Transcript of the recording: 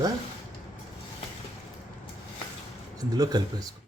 ఇందులో కలిపేసుకుందాం.